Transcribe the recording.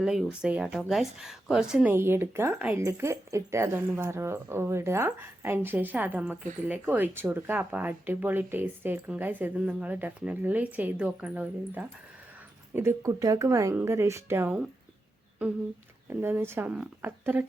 Use ചെയ്യാം കേട്ടോ guys. കുറച്ച് നെയ്യ് എടുക്കുക, അതിലേക്ക് ഇട്ട് അതൊന്ന് വറവിടുക. അതിന് ശേഷം അത് നമുക്ക് ഇതിലേക്ക് ഒഴിച്ചു കൊടുക്കുക. അപ്പോൾ അടിപൊളി ടേസ്റ്റ് ആയിരിക്കും ഗൈസ്. ഇത് നിങ്ങൾ ഡെഫിനറ്റ്ലി ചെയ്ത് നോക്കേണ്ട ഒരു ഇതാണ്. ഇത് കുട്ടികൾക്ക് ഭയങ്കര ഇഷ്ടമാവും. എന്താണെന്ന് വെച്ചാൽ അത്ര.